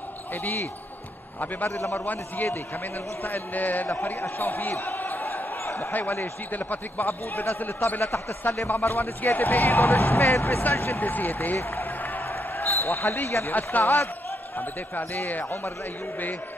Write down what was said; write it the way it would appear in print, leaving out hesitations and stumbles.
الي عم بيمرر لمروان زيادة، كمان المنتقل لفريق الشانفيل. محاولة جديدة لباتريك بعبود، بنزل الطابة لتحت السلة مع مروان زيادة بإيده الشمال، بسجل بزيادة. وحاليا التعادل عم بدافع عليه عمر الأيوبي.